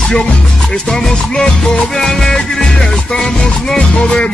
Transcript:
Estamos locos de alegría, estamos locos de